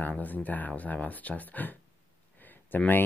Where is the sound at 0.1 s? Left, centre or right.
Left.